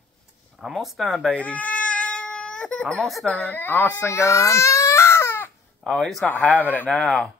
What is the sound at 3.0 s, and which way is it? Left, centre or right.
Speech, centre.